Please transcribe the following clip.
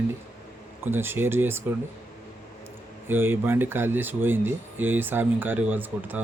కొంచెం షేర్ చేసుకోండి. ఈ బండి కాల్ చేసి పోయింది. ఈ సామి ఇంకా రివర్స్ కొడతా.